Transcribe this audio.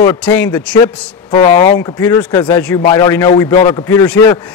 Obtained the chips for our own computers because, as you might already know, we build our computers here.